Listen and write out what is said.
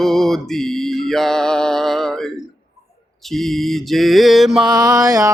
দিয়ায় কি যে মায়া।